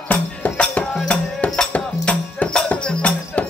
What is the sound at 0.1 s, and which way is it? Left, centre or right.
Music, left.